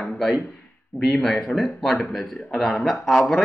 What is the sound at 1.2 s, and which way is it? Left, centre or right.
Speech, centre.